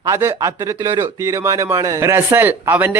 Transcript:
അത് അത്തരത്തിലൊരു തീരുമാനമാണ്. റസൽ അവന്റെ